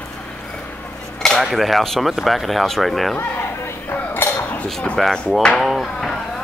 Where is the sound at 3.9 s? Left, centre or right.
Left.